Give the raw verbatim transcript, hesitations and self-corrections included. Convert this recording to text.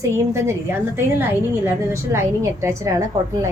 Same തന്നെ രീതി. അന്നത്തേന് lining ഇല്ലായിരുന്നു, പക്ഷേ ലൈനിങ് അറ്റാച്ച്ഡ് ആണ്, കോട്ടൺ.